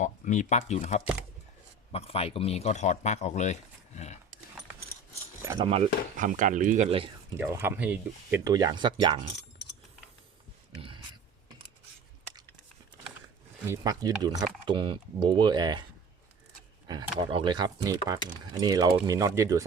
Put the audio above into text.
มีปลั๊กอยู่นะครับ ปลั๊กไฟก็มีก็ถอดปลั๊กออกเลย เดี๋ยวเรามาทำการรื้อกันเลย เดี๋ยวทำให้เป็นตัวอย่างสักอย่าง มีปลั๊กยึดอยู่นะครับ ตรง blower แอร์ ถอดออกเลยครับ นี่ปลั๊กอันนี้เรามีน็อตยึดอยู่